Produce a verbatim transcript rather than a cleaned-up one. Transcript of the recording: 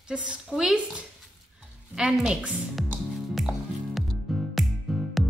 Just squeeze and mix.